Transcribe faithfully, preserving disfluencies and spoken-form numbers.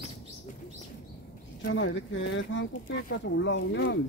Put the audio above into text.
주찬아, 이렇게 산 꼭대기까지 올라오면.